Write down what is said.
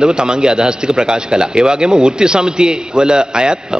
තමන්ගේ අදහස් ටික ප්‍රකාශ කළා. ඒ වගේම වෘත්ති සමිතිය වල අයත්.